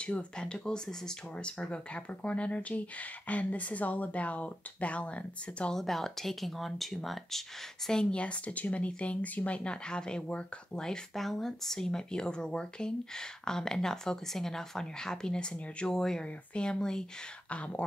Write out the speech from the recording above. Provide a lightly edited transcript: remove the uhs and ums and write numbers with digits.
Two of Pentacles. This is Taurus, Virgo, Capricorn energy. And this is all about balance. It's all about taking on too much, saying yes to too many things. You might not have a work-life balance, so you might be overworking and not focusing enough on your happiness and your joy or your family, or